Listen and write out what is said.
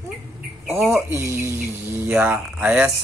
Oh iya, ayah.